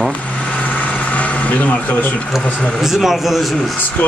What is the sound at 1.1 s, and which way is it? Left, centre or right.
Vehicle, left.